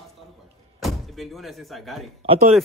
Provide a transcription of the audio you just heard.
It's been doing that since I got it. I thought it.